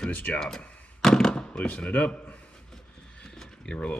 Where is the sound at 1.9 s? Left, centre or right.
Left.